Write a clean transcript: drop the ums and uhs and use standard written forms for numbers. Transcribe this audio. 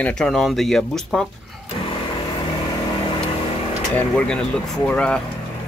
Going to turn on the boost pump, and we're going to look for